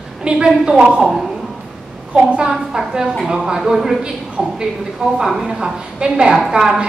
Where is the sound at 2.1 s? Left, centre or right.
Right.